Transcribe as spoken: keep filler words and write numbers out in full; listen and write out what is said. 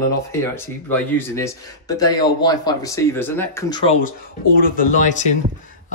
And off here actually by using this, but they are Wi-Fi receivers, and that controls all of the lighting.